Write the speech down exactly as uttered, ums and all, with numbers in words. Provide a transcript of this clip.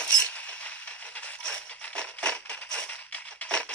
(no speech)